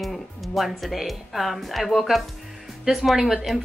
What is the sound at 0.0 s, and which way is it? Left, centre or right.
A woman's voice, centre.